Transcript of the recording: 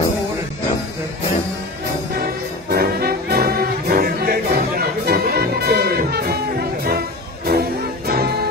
(no speech)